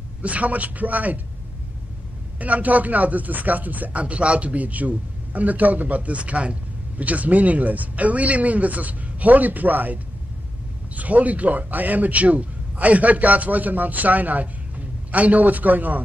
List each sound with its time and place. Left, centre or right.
0.2 s speech: right
2.4 s speech: right
11.0 s a man's voice: right